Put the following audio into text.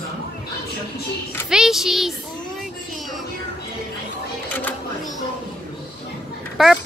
Fishies. Purple.